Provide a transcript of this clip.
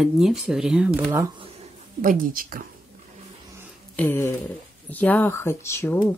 На дне все время была водичка. Я хочу